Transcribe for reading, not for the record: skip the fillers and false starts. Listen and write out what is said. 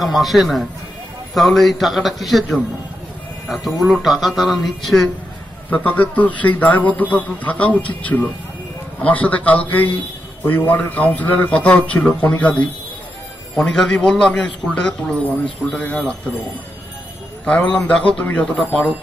মাসে নেয়, তাহলে এই টাকাটা কিসের জন্য? এতগুলো টাকা তারা নিচ্ছে, তা তাদের তো সেই দায়বদ্ধতা তো থাকা উচিত ছিল। আমার সাথে কালকেই ওই ওয়ার্ডের কাউন্সিলরের কথা হচ্ছিল, কণিকাদি বললো আমি ওই স্কুলটাকে তুলে দেবো, আমি স্কুলটাকে এখানে রাখতে দেবো না। তাই বললাম দেখো তুমি যতটা পারো।